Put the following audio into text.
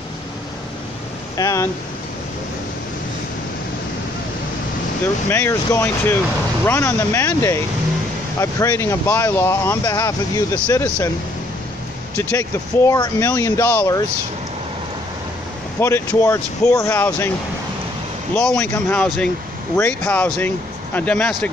And the mayor's going to run on the mandate of creating a bylaw on behalf of you, the citizen, to take the $4 million, put it towards poor housing, low-income housing, rape housing, and domestic